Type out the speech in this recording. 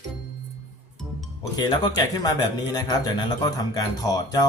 โอเค แล้วก็แกะขึ้นมาแบบนี้นะครับ จากนั้นเราก็ทำการถอดเจ้า